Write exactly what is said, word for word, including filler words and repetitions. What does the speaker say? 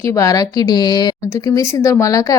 की बारा की ढेर. म्हणतो की मी सिंदूर, मला काय.